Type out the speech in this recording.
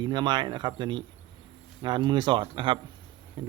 เนื้อไม้นะครับ ตัวนี้ งานมือสอดนะครับ